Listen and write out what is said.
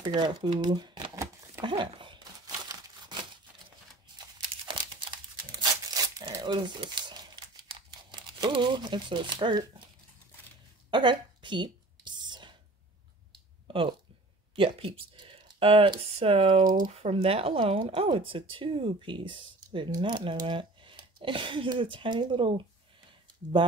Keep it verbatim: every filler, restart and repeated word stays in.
Figure out who I have. All right, what is this? Ooh, it's a skirt. Okay, Peeps. Oh, yeah, Peeps. Uh, so from that alone, oh, it's a two-piece. Did not know that. It's a tiny little